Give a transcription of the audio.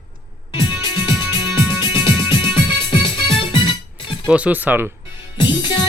প্রচুর সাউন্ড।